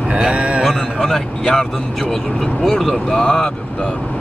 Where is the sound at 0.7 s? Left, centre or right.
Centre.